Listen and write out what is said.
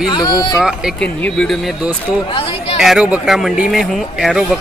लोगों का एक न्यू वीडियो में। दोस्तों एरो बकरा मंडी में हूँ। एरो।